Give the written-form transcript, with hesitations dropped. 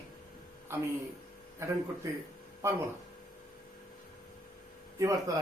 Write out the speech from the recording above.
আমি অ্যাটেন্ড করতে পারবো না। এবার তারা